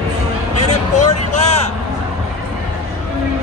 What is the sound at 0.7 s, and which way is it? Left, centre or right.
Vehicle, left.